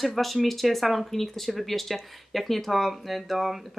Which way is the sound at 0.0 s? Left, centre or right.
Centre.